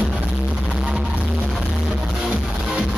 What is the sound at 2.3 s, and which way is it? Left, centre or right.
Music, centre.